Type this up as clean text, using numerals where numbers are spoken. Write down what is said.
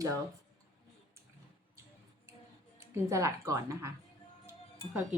เดี๋ยว กินสลัดก่อนนะคะ ค่อยกิน